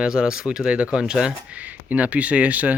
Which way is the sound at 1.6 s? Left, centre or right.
Right.